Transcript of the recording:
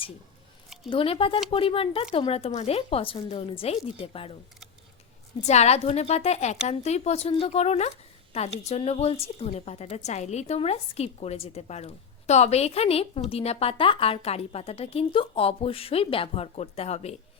ধনে পাতার পরিমাণটা তোমরা তোমাদের পছন্দ অনুযায়ী দিতে পারো। যারা ধনে পাতা একান্তই পছন্দ করো না, তাদের জন্য বলছি ধনে পাতাটা চাইলেই তোমরা স্কিপ করে যেতে পারো। তবে এখানে পুদিনা পাতা আর কারি পাতাটা কিন্তু অবশ্যই ব্যবহার করতে হবে।